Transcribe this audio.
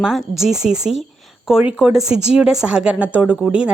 GCC Kozhikode സിജിയുടെ സഹകരണത്തോടുകൂടി.